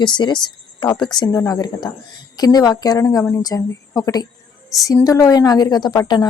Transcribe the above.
Series topic Sindhu నాగరికత. కింది వాక్యాలను గమనించండి. 1. సింధులోయ నాగరికత పట్టణాలు.